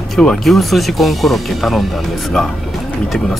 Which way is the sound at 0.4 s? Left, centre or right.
Centre.